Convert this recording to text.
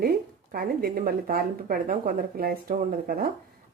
కానీ దీన్ని మళ్ళీ తాలింపు పెడదాం, కొందరికి ఇలా ఇష్టం ఉండదు కదా.